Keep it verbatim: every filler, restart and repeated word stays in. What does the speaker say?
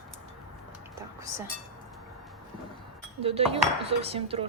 Так, все. Додаю зовсім трошки.